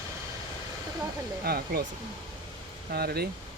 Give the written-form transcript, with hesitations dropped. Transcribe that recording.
ആ, ക്ലോസ്. ആ, റെഡി.